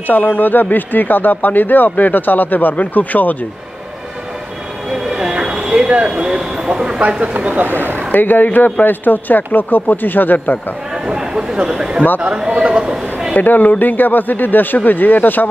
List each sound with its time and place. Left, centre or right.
0.0 s speech: left
4.9 s a sound: centre
7.3 s speech: right
8.1 s speech: left
11.1 s a man's voice: centre
13.3 s speech: left